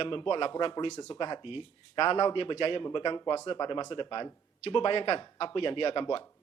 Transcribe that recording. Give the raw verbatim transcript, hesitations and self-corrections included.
Membuat laporan polis sesuka hati, kalau dia berjaya memegang kuasa pada masa depan, cuba bayangkan apa yang dia akan buat.